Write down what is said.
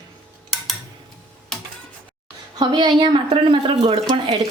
હવે અહીંયા માત્ર ને માત્ર ગળપણ એડ.